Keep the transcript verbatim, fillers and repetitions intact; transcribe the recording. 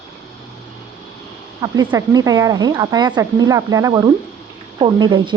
आपली चटणी तयार आहे. आता या चटणीला आपल्याला वरून फोडणी द्यायची.